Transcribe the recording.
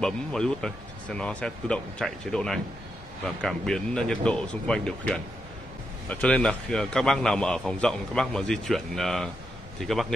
Bấm vào nút này nó sẽ tự động chạy chế độ này và cảm biến nhiệt độ xung quanh điều khiển. Cho nên là các bác nào mà ở phòng rộng, các bác mà di chuyển thì các bác.